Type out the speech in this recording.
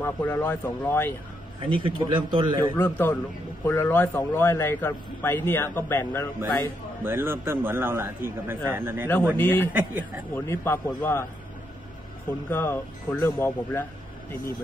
มาคนละ100 200 อันนี้คือจุดเริ่มต้นเลย จุดเริ่มต้นคนละ100 200อะไรก็ไปเนี่ยก็แบ่งกันไป เหมือนเริ่มต้นเหมือนเราละที่กำแพงแสนตอนนี้ แล้วคนนี้ปรากฏว่า คนเริ่มมองผมแล้วไอ้นี่